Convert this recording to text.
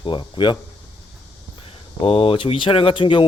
것 같고요. 지금 이 차량 같은 경우.